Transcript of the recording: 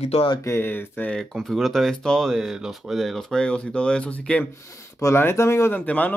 A que se configure otra vez todo de los juegos y todo eso. Así que, pues la neta, amigos, de antemano.